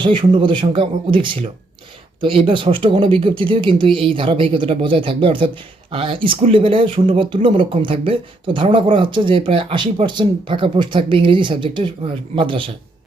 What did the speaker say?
শূন্যপদের সংখ্যা অধিক ছিল। তো এইবার ষষ্ঠ গণবিজ্ঞপ্তিতেও কিন্তু এই ধারাবাহিকতাটা বজায় থাকবে, অর্থাৎ স্কুল লেভেলে শূন্যপদ তুলনামূলক কম থাকবে। তো ধারণা করা হচ্ছে যে প্রায় 80% ফাঁকা পোস্ট থাকবে ইংরেজি সাবজেক্টের মাদ্রাসায়।